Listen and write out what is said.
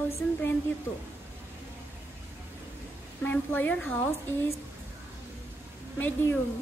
2022. My employer house is medium.